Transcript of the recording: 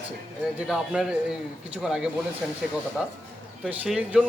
যেটা আপনার এই কিছুক্ষণ আগে বলেছেন সে কথাটা, তো সেই জন্য।